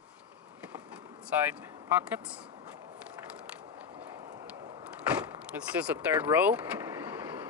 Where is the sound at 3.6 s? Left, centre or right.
Right.